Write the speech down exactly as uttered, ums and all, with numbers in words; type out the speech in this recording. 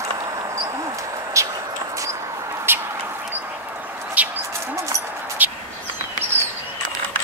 Come on. Come on.